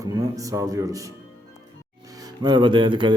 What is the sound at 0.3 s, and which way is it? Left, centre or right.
Speech, centre.